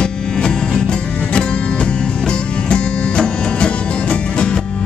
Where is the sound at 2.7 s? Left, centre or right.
Left.